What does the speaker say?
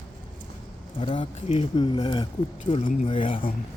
பராக்கில் உள்ள குச்சொழுங்கையாம்.